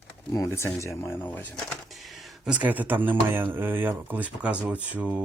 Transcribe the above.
Ну, ліцензія маю на увазі. Ви скажете, там немає, я колись показував цю.